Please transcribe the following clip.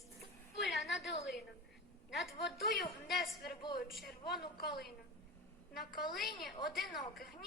Поля на долину, над водою гне з вербою червону калину. На калині одиноке гніздо.